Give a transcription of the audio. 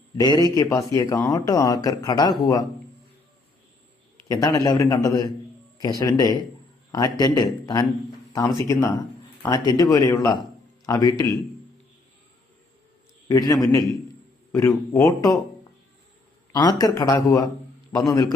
डेरे के पास एक ऑटो आकर खड़ा हुआ. എന്താണ് എല്ലാവരും കണ്ടത്? കേശവന്റെ ആ ടെൻറ്റ്, താൻ താമസിക്കുന്ന ആ ടെൻറ്റ് പോലെയുള്ള ആ വീട്ടിന് മുന്നിൽ ഒരു ഓട്ടോ आकर खड़ा हुआ, വന്നു.